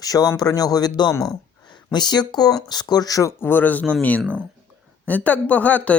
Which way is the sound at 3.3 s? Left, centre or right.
Left.